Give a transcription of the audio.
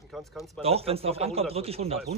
Kannst beim Doch, wenn es drauf ankommt, drücke ich 100.